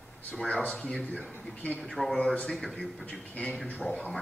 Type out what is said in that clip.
So what else can you do? You can't control what others think of you, but you can control how much